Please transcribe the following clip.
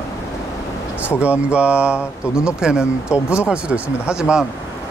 소견과 또 눈높이에는 좀 부족할 수도 있습니다. 하지만